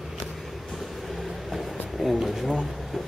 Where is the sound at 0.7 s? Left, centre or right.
Centre.